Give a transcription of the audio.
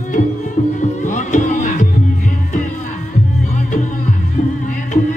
Ngono lah, ngene lah, ngono lah, ngene.